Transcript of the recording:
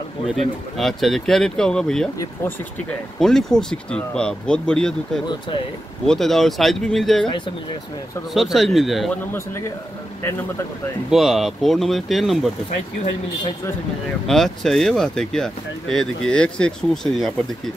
Made in. अच्छा जी, क्या rate का होगा भैया? ये 460 का है। ओनली 460। वाह, बहुत बढ़िया जूता है। बहुत अच्छा है। बहुत अच्छा। और साइज भी मिल जाएगा? साइज सब मिल जाएगा इसमें, सब साइज मिल जाएगा। 4 नंबर से लेके 10 नंबर तक होता है। वाह, 4 नंबर से 10 नंबर तक। साइज की साइज मिल जाएगा, साइज मिल जाएगा। अच्छा, ये बात है क्या? ये देखिए, एक से एक शूज है यहाँ पर देखिए।